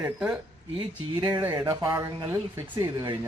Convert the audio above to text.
ഇട്ട് ഈ ചീരയുടെ ഇടഭാഗങ്ങളിൽ ഫിക്സ് ചെയ്ത് കഴിഞ്ഞാൽ.